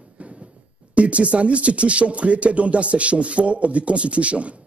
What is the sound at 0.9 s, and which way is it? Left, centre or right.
A man's voice, right.